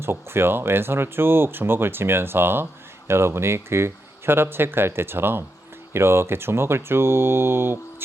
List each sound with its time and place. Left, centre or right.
0.0 s speech: right